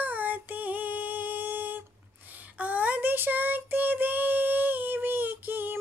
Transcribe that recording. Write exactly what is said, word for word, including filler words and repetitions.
आदिशक्ति देवी की।